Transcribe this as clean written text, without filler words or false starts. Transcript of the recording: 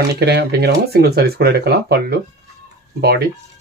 பண்ணிக்கிறேன் அப்படிங்கிறவங்க சிங்கிள் சாரீஸ் கூட எடுக்கலாம். பல்லு, பாடி.